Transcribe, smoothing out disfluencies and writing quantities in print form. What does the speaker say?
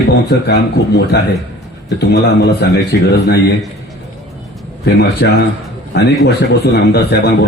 भाऊंचं काम खूप मोठं आहे, ते तुम्हाला आम्हाला सांगायची गरज नाहीये. ते मागच्या अनेक वर्षापासून आमदार साहेबांबरोबर.